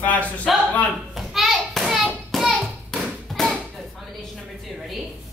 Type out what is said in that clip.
Faster, come on. Hey, hey, hey, hey. Good. Combination number 2. Ready?